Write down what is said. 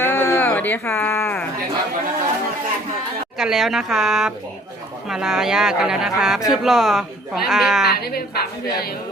สวัสดีค่ะ กันแล้วนะครับ มาลาย่ากันแล้วนะครับ สุดหล่อของอา ได้เป็นปากเพื่อน